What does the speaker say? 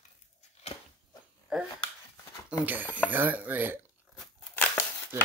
Okay, you got it right here.